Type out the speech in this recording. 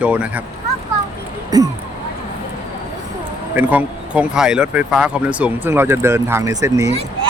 จวนะครับ เป็นโครงข่ายรถไฟฟ้าความเร็วสูง ซึ่งเราจะเดินทางในเส้นนี้